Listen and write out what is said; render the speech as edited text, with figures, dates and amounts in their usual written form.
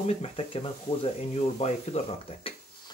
محتاج كمان خوذة in your bike، في دراجتك.